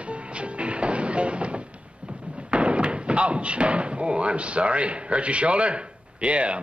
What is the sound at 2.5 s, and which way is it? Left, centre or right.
Speech, right.